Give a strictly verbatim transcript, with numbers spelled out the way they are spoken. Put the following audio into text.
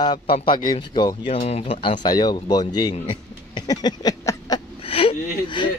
Pampa-games ko, yun ang, ang sayo, bonjing. Hindi.